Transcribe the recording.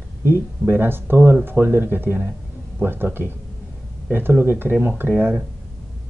Y verás todo el folder que tiene puesto aquí. Esto es lo que queremos crear.